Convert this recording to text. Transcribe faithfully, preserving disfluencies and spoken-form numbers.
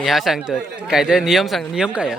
ह्या सांगतात काय ते नियम सांग, नियम काय?